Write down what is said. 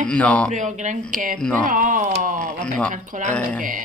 No. Proprio granché, No. però vabbè, No, calcolando che.